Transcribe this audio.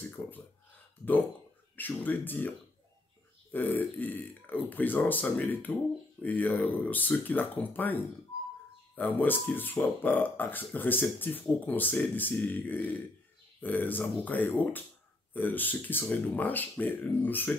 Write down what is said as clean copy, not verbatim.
C'est comme ça. Donc, je voudrais dire au président Samuel Eto'o et ceux qui l'accompagnent, à moins qu'ils ne soient pas réceptifs au conseil de ses avocats et autres, ce qui serait dommage, mais nous souhaitons.